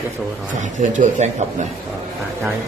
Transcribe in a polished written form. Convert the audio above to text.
ยโสธร ฝากเชิญชวนแฟนคลับหน่อย ฝากชาว